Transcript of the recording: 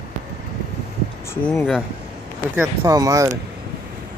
Chinga. Es que a toda madre.